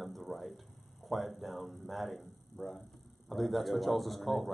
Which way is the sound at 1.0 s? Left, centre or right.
Centre.